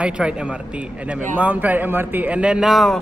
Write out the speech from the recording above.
I tried MRT, and then my mom tried MRT, and then now.